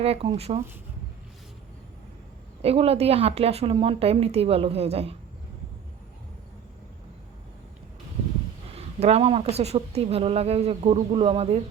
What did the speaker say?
এক অংশ। এগুলো দিয়ে হাঁটলে আসলে মনটা এমনিতেই ভালো হয়ে যায়। গ্রাম আমার কাছে সত্যিই ভালো লাগে। ওই যে গরুগুলো আমাদের।